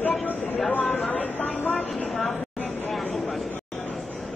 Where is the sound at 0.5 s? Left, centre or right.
Left.